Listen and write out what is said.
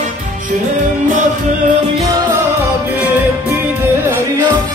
ܫܡܐ ܚܠܝܐ ܒܠܒܝ ܕܪܝܐ.